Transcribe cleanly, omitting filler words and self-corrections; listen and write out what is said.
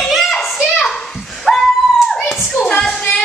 Yes! Yeah! Great school. Touchdown.